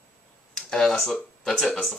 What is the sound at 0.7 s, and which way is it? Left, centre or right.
Speech, centre.